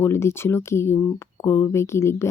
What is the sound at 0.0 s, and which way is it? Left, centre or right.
Speech, left.